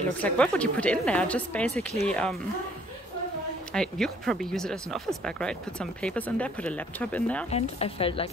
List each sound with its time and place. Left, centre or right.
0.2 s speech: centre
3.7 s speech: centre
7.5 s speech: left